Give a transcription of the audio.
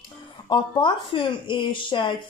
A parfüm és egy